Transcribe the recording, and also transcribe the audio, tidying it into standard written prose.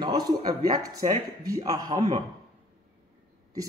Genauso ein Werkzeug wie ein Hammer. Das